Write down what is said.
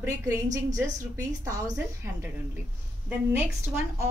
Fabric ranging just rupees 1100 only. The next one.